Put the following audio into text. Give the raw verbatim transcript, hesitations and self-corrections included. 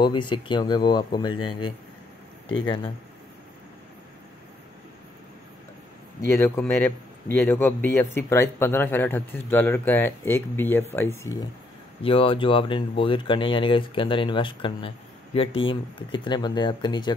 भी सिक्के होंगे वो आपको मिल जाएंगे, ठीक है ना। ये देखो मेरे, ये देखो B F C price पंद्रह इशारिया अठतीस डॉलर का है, एक B F I C है। ये जो आपने डिपॉजिट करनी है, यानी कि इसके अंदर इन्वेस्ट करना है। ये टीम कितने बंदे आपके नीचे।